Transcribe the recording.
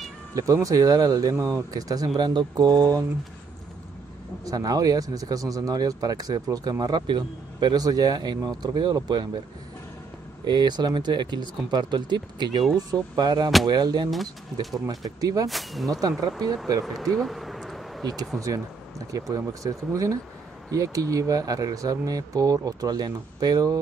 Le podemos ayudar al aldeano que está sembrando con zanahorias, en este caso son zanahorias, para que se reproduzcan más rápido. Pero eso ya en otro video lo pueden ver. Solamente aquí les comparto el tip que yo uso para mover aldeanos de forma efectiva, no tan rápida, pero efectiva, y que funciona. Aquí ya pueden ver ustedes que funciona. Y aquí iba a regresarme por otro aldeano, pero